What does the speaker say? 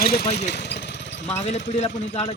राहिले पाहिजेत. मागल्या पिढीला पण ही झाडं.